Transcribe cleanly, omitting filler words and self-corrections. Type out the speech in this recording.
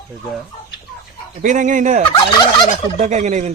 അപ്പൊ ഇതെങ്ങനെ ഇതിന്റെ കാര്യങ്ങളൊക്കെ, ഫുഡൊക്കെ എങ്ങനെ?